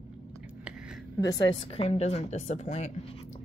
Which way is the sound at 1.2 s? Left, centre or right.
Centre.